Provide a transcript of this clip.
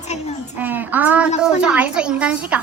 네, 아, 또 저 알죠? 인간식이.